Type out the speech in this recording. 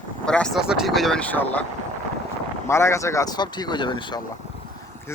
পরে আস্তে আস্তে ঠিক হয়ে যাবে ইনশাল্লাহ। মারা গেছে গাছ সব ঠিক হয়ে যাবে ইনশাল্লাহ।